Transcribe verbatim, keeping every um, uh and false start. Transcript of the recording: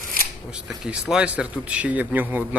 Ось такий слайсер. Тут ще є в нього одна.